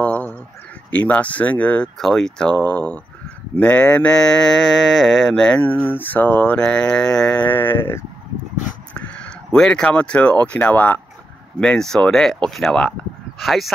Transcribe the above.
今すぐ来いと、めめめんそれ。Welcome to 沖縄、メンソーレ沖縄。はい。